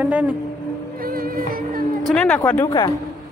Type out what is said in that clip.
Twendeni. Tunaenda kwa duka.